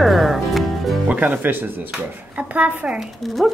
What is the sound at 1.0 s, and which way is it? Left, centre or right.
Speech, right.